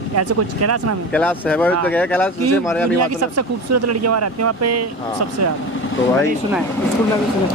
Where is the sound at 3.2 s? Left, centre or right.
Right.